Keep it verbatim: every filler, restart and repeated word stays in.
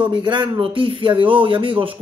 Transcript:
Mi gran noticia de hoy, amigos.